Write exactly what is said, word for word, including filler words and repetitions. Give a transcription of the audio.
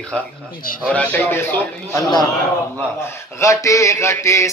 اور آکئی بیسو الله۔ غٹے غٹے۔